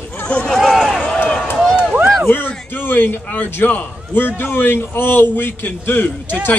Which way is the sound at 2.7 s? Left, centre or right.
Left.